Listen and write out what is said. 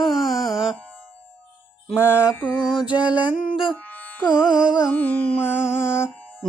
మా పూజలందు కోవమ్మా.